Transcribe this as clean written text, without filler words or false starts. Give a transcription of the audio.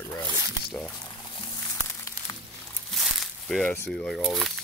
Rabbits and stuff. But yeah, see, like all this.